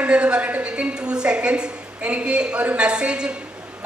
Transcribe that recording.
എന്ന് പറഞ്ഞിട്ട് within 2 seconds എനിക്ക് ഒരു മെസ്സേജ്.